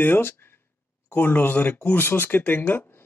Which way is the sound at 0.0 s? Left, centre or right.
Left.